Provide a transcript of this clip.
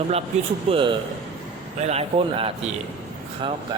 ำหรับยูทูบเบอร์ หลายๆคนอาจสิเขาก็